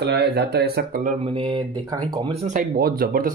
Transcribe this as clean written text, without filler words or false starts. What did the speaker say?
Colour आया, ज़्यादातर ऐसा कलर मैंने देखा नहीं। कॉम्बिनेशन साइड बहुत ज़बरदस्त।